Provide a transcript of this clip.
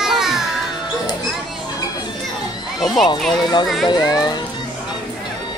好忙喎，你攞咁多嘢。